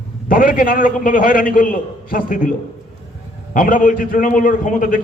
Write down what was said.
তাদেরকে নানা রকম ভাবে হয়রানি করলো, শাস্তি দিল। আমরা বলছি তৃণমূলের ক্ষমতা।